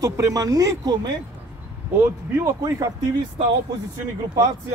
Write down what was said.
Prema nikome od bilo kojih aktivista, opozicionih grupacija.